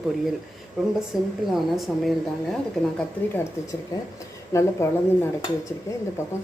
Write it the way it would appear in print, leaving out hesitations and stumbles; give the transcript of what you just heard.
பொரியல். ரொம்ப சிம்பிளான சமையல் தாங்க. அதுக்கு நான் கத்திரிக்காய் எடுத்து வச்சுருக்கேன். நல்லா பிளந்து நறுக்கி வச்சுருக்கேன். இந்த பக்கம்.